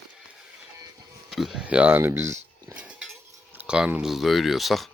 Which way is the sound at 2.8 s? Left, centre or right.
Right.